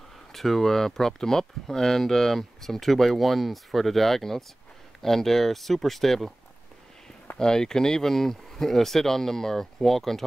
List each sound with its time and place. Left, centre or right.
0.3 s speech: centre
7.3 s speech: centre